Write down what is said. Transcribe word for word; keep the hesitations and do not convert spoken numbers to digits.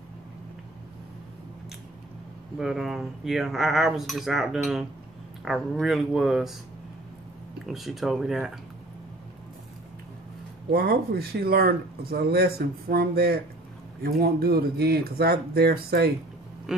But, um, yeah, I, I was just outdone. I really was when she told me that. Well, hopefully she learned a lesson from that and won't do it again, 'cause I dare say.